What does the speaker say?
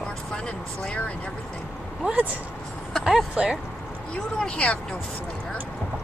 More fun and flair and everything. What? I have flair. You don't have no flair.